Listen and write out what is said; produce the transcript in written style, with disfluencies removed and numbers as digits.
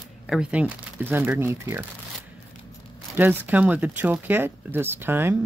Everything is underneath here. Does come with a toolkit this time.